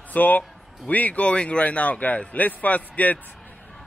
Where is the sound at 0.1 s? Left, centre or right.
Left.